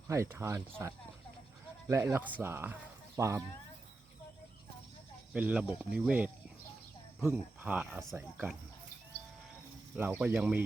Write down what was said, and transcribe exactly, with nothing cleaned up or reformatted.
ให้ทานสัตว์ และรักษาฟาร์ม เป็นระบบนิเวศ พึ่งพาอาศัยกัน เราก็ยังมี